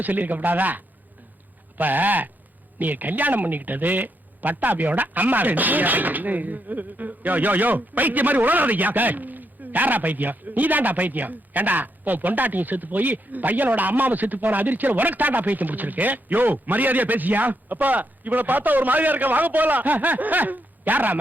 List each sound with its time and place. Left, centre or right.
0.0 s speech: right
1.8 s speech: right